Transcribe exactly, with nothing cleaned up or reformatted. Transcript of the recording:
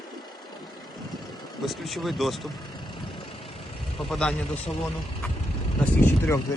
Безключовий доступ. Попадання до салону на всіх чотирьох дверях.